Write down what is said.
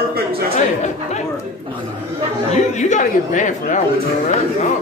Hey, you got to get banned for that one, though, right?